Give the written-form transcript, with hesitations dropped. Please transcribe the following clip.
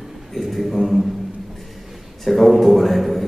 Se acabó un poco la época.